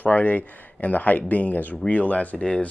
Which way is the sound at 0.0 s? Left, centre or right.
Left.